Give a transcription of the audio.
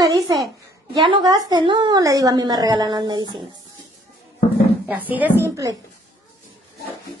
Me dice, ya no gaste. No, le digo, a mí me regalan las medicinas. Así de simple.